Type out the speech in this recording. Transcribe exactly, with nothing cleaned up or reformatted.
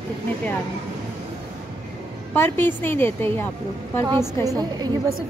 कितने प्यारे। पर पीस नहीं देते ये आप लोग? पर पीस कैसा? ये बस।